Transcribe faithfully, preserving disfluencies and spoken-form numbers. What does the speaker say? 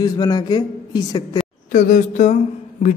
Juice बना के P सकते हैं। तो दोस्तों।